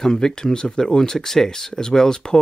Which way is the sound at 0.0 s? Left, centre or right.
Left.